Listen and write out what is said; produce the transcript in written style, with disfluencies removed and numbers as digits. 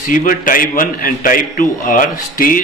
Siewert type 1 and type 2 are stage